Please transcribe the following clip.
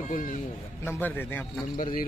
बिल्कुल नहीं होगा। नंबर दे दें अपना। नंबर।